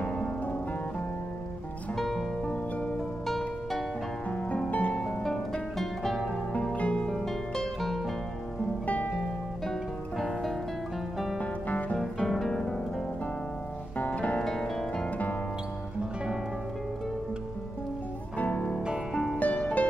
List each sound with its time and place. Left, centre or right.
2.0 s music: centre
2.4 s music: left
3.3 s music: centre
4.3 s music: left
5.0 s music: centre
6.7 s music: left
7.1 s music: centre
8.8 s music: left
10.1 s music: centre
11.3 s music: left
12.0 s music: centre
13.9 s music: left
19.3 s music: left